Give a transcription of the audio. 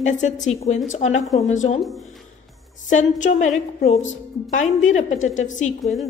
Acid sequence on a chromosome. Centromeric probes bind the repetitive sequence.